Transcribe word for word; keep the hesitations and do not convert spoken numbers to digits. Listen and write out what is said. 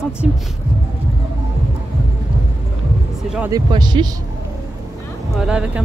Centimes. C'est genre des pois chiches. Voilà, avec un